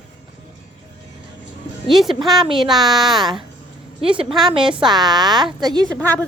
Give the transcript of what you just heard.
25 มีนา 25 เมษาจะ 25 พฤ